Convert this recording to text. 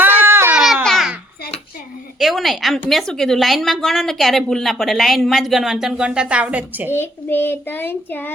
એવું નહીં, આમ મેં શું કીધું? લાઈનમાં ગણો ને, ક્યારે ભૂલ ના પડે. લાઈનમાં જ ગણવાનું. તને ગણતા તો આવડે જ છે. 1, 2, 3, 4.